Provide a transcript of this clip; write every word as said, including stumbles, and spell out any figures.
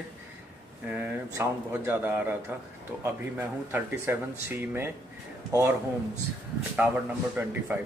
Sound बहुत ज़्यादा आ रहा था। तो अभी मैं हूँ थर्टी सेवन सी में और Holmes tower number twenty five.